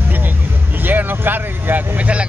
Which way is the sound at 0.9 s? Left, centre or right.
Right.